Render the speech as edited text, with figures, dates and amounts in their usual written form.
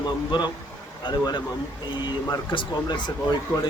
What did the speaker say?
മമ്പുറം, അതുപോലെ ഈ മർക്കസ് കോംപ്ലക്സ് കോഴിക്കോട്.